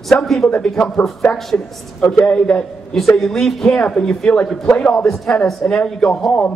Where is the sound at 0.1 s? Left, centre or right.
Centre.